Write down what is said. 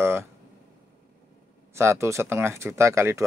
1,5 juta kali.